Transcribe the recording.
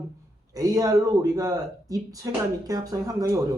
AR로 우리가 입체감 있게 합성이 상당히 어려운.